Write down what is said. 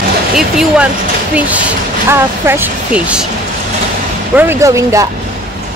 If you want fish, fresh fish. Where we going, ga?